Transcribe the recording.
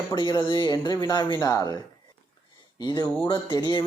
செய்யப்படுகிறது என்று வினாவினார். இது கூட தெரியவில்லை.